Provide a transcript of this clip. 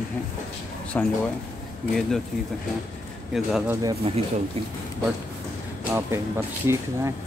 हैं संजोएं। ये जो चीज़ें हैं ये ज़्यादा देर नहीं चलती, बट आप एक बार सीख जाएं।